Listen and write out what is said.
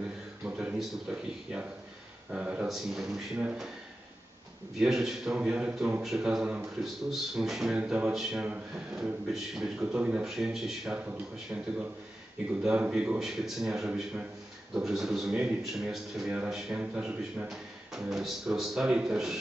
Modernistów takich jak Ratzinger. Musimy wierzyć w tą wiarę, którą przekazał nam Chrystus. Musimy dawać się, być gotowi na przyjęcie światła Ducha Świętego, Jego darów, Jego oświecenia, żebyśmy dobrze zrozumieli, czym jest wiara święta, żebyśmy sprostali też.